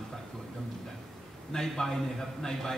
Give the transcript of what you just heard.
สัดส่วนก็เหมือนกัน ในใบเนี่ยครับในใบ